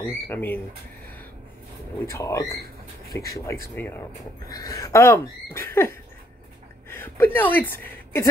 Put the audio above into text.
I mean, we talk. I think she likes me. I don't know. But no, it's